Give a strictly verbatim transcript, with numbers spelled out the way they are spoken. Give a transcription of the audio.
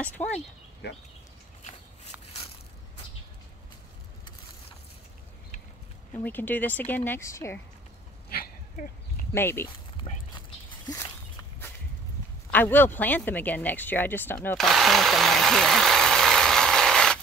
Last one. Yeah. And we can do this again next year. Maybe. I will plant them again next year. I just don't know if I'll plant them right here.